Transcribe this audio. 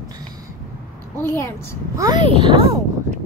Only hands. Why? How?